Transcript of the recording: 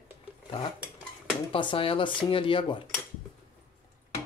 Tá? Vamos passar ela assim ali agora.